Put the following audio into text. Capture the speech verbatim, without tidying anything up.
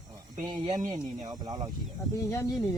အပင်အရပ်မြင့်အနေနဲ့ရောဘယ်လောက်လောက်ရှိလဲ။ အပင်ရပ်မြင့်နေ။